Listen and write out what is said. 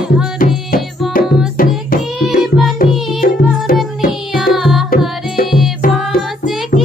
हरे बांस की बनी मोरनिया, हरे बांस की।